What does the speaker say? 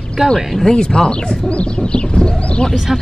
Going? I think he's parked. What is happening?